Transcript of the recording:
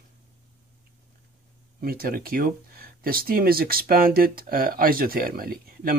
Meter cube. The steam is expanded isothermally. لما.